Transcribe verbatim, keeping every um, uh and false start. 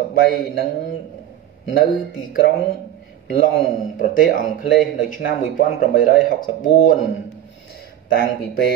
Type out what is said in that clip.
បី និងនៅទីក្រុងឡុង ប្រទេសអង់គ្លេស នៅឆ្នាំមួយពាន់ប្រាំបីរយហុកសិបបួន។ តាំងពីពេល